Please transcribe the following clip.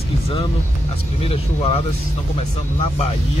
Pesquisando, as primeiras chuvaradas estão começando na Bahia.